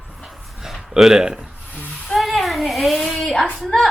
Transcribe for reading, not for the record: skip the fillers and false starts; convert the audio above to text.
Öyle yani. Böyle yani aslında.